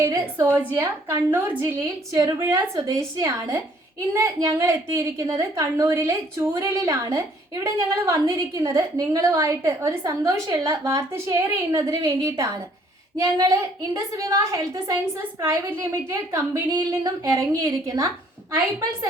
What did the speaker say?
പേര് സോജിയ, കണ്ണൂർ ജില്ലയിൽ ചെറുപുഴ സ്വദേശിയാണ്. ഇന്ന് ഞങ്ങൾ എത്തിയിരിക്കുന്നത് കണ്ണൂരിലെ ചൂരലിലാണ്. ഇവിടെ ഞങ്ങൾ വന്നിരിക്കുന്നത് നിങ്ങളുമായിട്ട് ഒരു സന്തോഷമുള്ള വാർത്ത ഷെയർ ചെയ്യുന്നതിന് വേണ്ടിയിട്ടാണ്. ഞങ്ങൾ Indus Viva health sciences private limited കമ്പനിയിൽ നിന്നും ഇറങ്ങിയിരിക്കുന്ന ഐപൾസ്.